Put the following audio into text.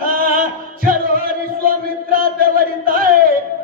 छळो Vishwamitra वरिताय.